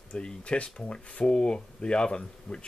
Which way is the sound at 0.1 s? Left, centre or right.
Left.